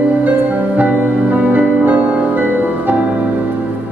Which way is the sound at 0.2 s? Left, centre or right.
Right.